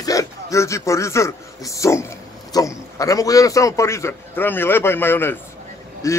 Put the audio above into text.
Jedi parizer, zum, zum. A ne mogu jedan samo parizer, treba mi leba i majonez. I